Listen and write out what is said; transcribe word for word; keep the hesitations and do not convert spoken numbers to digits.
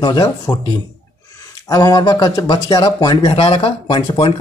हो जाएगा फोर्टीन। अब हमारे पास बच क्या रहा, पॉइंट भी हटा रखा, पॉइंट से पॉइंट।